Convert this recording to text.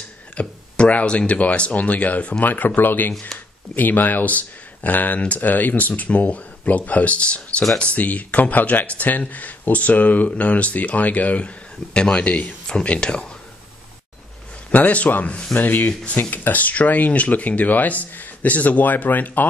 A browsing device on the go for microblogging, emails, and even some small blog posts. So that's the Compal Jax 10, also known as the iGo MID from Intel. Now this one, many of you think a strange looking device. This is the WiBrain.